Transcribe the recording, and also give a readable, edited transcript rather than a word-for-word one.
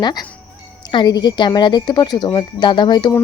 না। আর এদিকে ক্যামেরা দেখতে পাচ্ছ, তোমার দাদাভাই তো মনে